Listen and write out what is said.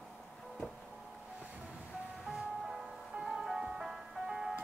(no speech)